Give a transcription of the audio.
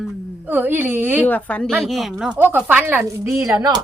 เอออีหลี คือว่าฝันดีแห้งเนาะ โอ้ก็ฝันละดีแล้วเนาะ